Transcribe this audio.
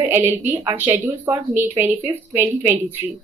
LLB are scheduled for May 25, 2023.